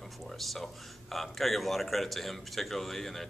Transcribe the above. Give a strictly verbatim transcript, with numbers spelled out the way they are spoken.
For us. So um, got to give a lot of credit to him particularly and their